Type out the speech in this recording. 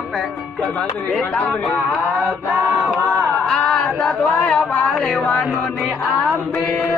Beta tawa atat waya pale wanuni ambil.